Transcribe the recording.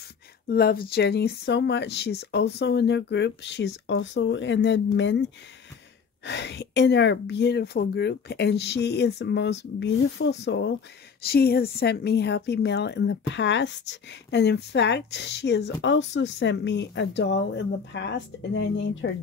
Love Jenny so much. She's also in our group. She's also an admin in our beautiful group, and she is the most beautiful soul. She has sent me happy mail in the past, and in fact, she has also sent me a doll in the past, and I named her